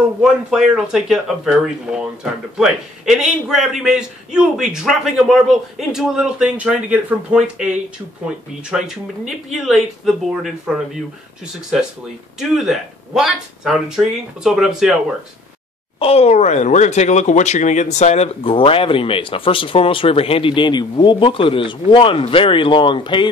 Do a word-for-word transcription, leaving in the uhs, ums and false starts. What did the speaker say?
For one player, it'll take you a very long time to play. And in Gravity Maze, you will be dropping a marble into a little thing, trying to get it from point A to point B, trying to manipulate the board in front of you to successfully do that. What? Sound intriguing? Let's open up and see how it works. Alright, and we're going to take a look at what you're going to get inside of Gravity Maze. Now, first and foremost, we have a handy-dandy rule booklet. It is one very long page.